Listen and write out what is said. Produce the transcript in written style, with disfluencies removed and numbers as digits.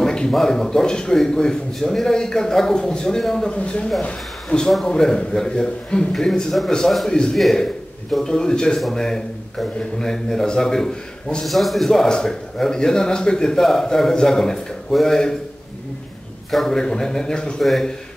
Neki mali motorčić koji funkcionira i ako funkcionira, onda funkcionira u svakom vremenu. Jer Krimić se zapravo sastoji iz dvije, i to ljudi često ne, kako bih rekao, ne razabiru. On se sastoji iz dva aspekta. Jedan aspekt je ta zagonetka, koja je, kako bih rekao, nešto što je